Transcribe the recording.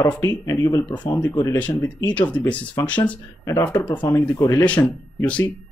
of t, and you will perform the correlation with each of the basis functions. And after performing the correlation, you see